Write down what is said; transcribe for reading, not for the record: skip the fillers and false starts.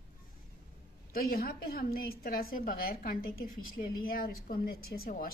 तो यहाँ पे हमने इस तरह से बगैर कांटे के फ़िश ले ली है और इसको हमने अच्छे से वॉश।